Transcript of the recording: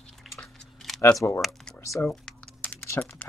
That's what we're hoping for. So check the